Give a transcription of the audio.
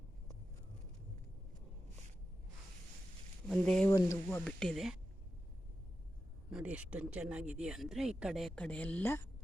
ಒಂದೇ ಒಂದು ಹೂವು ಬಿಟ್ಟಿದೆ ನೋಡಿ, ಎಷ್ಟೊಂದು ಚೆನ್ನಾಗಿದೆಯಾ ಅಂದರೆ ಈ ಕಡೆ ಕಡೆ ಎಲ್ಲ.